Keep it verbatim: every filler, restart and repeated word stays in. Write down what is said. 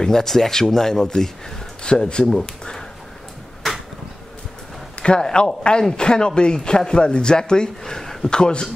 That's the actual name of the surd symbol. Okay, oh, and cannot be calculated exactly because